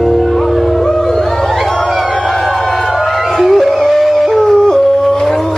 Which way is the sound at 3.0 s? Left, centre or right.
Centre.